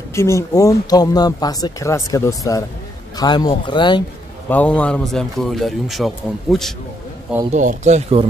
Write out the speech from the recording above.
2010 tomdan pasti kraska do'stlar. Qaymoq rang, ballonlarimiz ham ko'ringlar, yumshoq 13, oldi orqa ko'rinadi.